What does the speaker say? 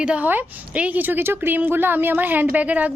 হয়। এই কিছু কিছু ক্রিমগুলো আমি আমার হ্যান্ডব্যাগে রাখবো।